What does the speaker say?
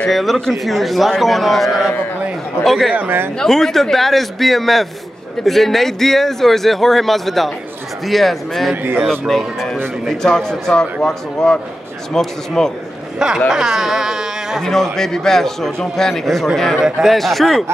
Okay, a little confusion, a lot going on. Okay, yeah, man. Who's the baddest BMF? Is it Nate Diaz or is it Jorge Masvidal? It's Diaz, man. Nate Diaz, I love Nate, man. Clearly Nate He talks the talk, walks the walk, smokes the smoke. And he knows Baby Bash, so don't panic, it's organic. That's true.